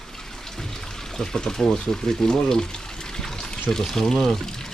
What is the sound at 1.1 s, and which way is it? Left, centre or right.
Speech, centre.